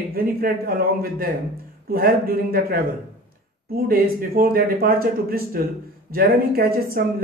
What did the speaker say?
Winifred along with them to help during the travel. 2 days before their departure to Bristol, Jeremy catches some